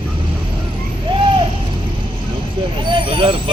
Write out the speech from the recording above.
ನಮಸ್ಕಾರ ಬ್ರದರ್.